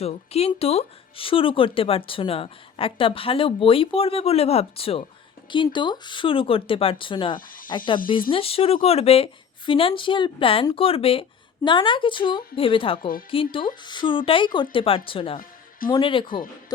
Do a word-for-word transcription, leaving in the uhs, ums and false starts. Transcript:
কিন্তু শুরু করতে পারছো না। একটা ভালো বই পড়বে বলে ভাবছো, কিন্তু শুরু করতে পারছো না। একটা বিজনেস শুরু করবে, ফিনান্সিয়াল প্ল্যান করবে, নানা কিছু ভেবে থাকো, কিন্তু শুরুটাই করতে পারছো না। মনে রেখো।